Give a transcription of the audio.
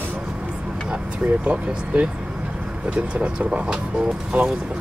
At 3 o'clock yesterday, but didn't turn up till about 4:30. How long was the bus?